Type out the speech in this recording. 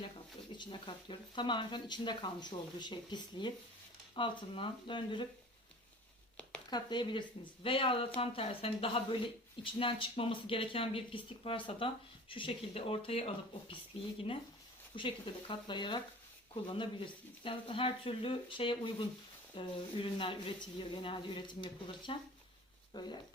Katlıyoruz, içine katlıyoruz. Tamamen şu an içinde kalmış olduğu şey pisliği altından döndürüp katlayabilirsiniz. Veya da tam tersi, hani daha böyle içinden çıkmaması gereken bir pislik varsa da şu şekilde ortaya alıp o pisliği yine bu şekilde de katlayarak kullanabilirsiniz. Yani zaten her türlü şeye uygun ürünler üretiliyor genelde üretim yapılırken. Böyle.